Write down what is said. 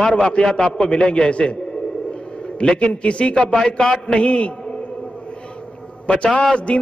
वाक़यात आपको मिलेंगे ऐसे, लेकिन किसी का बाइकाट नहीं। 50 दिन।